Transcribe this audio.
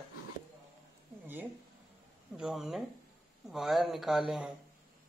ये जो हमने वायर निकाले हैं।